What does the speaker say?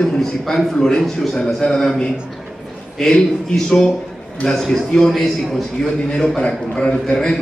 Municipal Florencio Salazar Adame, él hizo las gestiones y consiguió el dinero para comprar el terreno.